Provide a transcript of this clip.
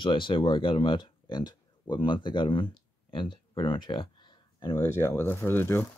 Usually I say where I got them at and what month I got them in, and pretty much, yeah. Anyways, yeah, without further ado,